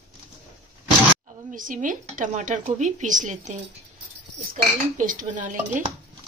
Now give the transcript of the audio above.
अब हम इसी में टमाटर को भी पीस लेते हैं। इसका भी हम पेस्ट बना लेंगे।